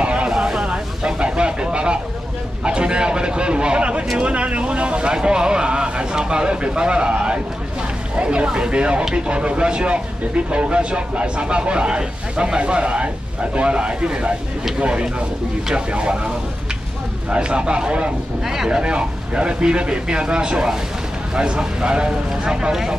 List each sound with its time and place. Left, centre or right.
0.0 s a sound: right
0.3 s a sound: centre
2.6 s speech: right
4.2 s vehicle: right
8.2 s speech: right
17.3 s speech: right
18.4 s speech: centre
18.8 s speech: right